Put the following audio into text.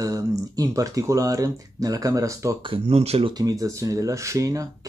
In particolare nella camera stock non c'è l'ottimizzazione della scena, che